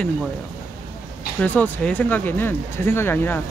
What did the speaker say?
되는 거예요. 그래서 제 생각에는, 제 생각이 아니라.